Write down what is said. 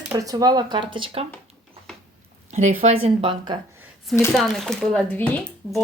Працювала карточка Райффайзенбанка. Сметани купила дві, бо